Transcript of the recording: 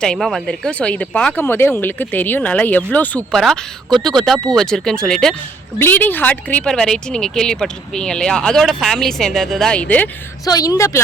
டைமாக வந்திருக்கு. ஸோ இது பார்க்கும் போதே உங்களுக்கு தெரியும் நல்லா எவ்வளோ சூப்பராக கொத்து கொத்தாக பூ வச்சிருக்குன்னு சொல்லிட்டு. Bleeding heart creeper variety நீங்கள் கேள்விப்பட்டிருப்பீங்க இல்லையா, அதோட ஃபேமிலி சேர்ந்தது தான் இது. ஸோ இந்த